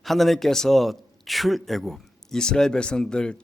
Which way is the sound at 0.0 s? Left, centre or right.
Centre.